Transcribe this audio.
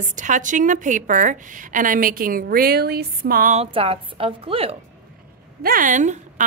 Touching the paper, and I'm making really small dots of glue. Then